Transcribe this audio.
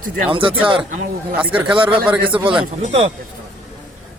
Amjad sir, আজকের খেলার ব্যাপারে কিছু বলেন।